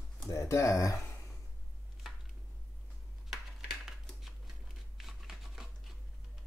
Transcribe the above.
There, there.